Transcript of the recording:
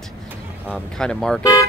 kind of market.